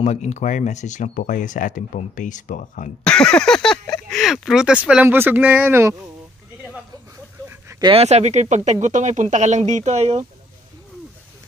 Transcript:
Mag-inquire message lang po kayo sa ating pong Facebook account. Prutas palang busog na yan, oh. Kaya nga sabi ko, pag taggutom ay punta ka lang dito ay, oh.